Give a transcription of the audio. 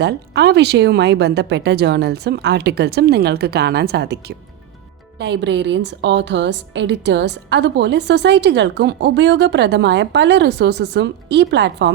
ആ വിഷയവുമായി ബന്ധപ്പെട്ട ജേർണൽസും ആർട്ടിക്കിൾസും നിങ്ങൾക്ക് കാണാൻ സാധിക്കും. Librarians, authors, editors, അതുപോലെ സൊസൈറ്റികൾക്കും ഉപയോഗപ്രദമായ പല റിസോഴ്സസും ഈ പ്ലാറ്റ്ഫോം.